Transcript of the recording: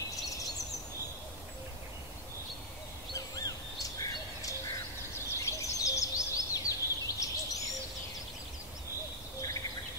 (no speech)